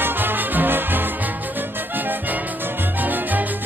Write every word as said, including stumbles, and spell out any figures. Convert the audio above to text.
(no speech)